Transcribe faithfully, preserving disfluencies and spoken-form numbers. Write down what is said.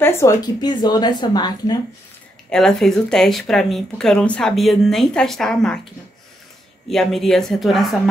Pessoa que pisou nessa máquina, ela fez o teste pra mim, porque eu não sabia nem testar a máquina. E a Miriam sentou nessa